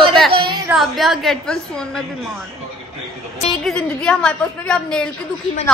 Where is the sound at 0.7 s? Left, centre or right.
Centre.